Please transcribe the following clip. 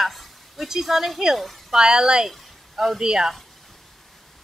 House, which is on a hill by a lake. Oh dear.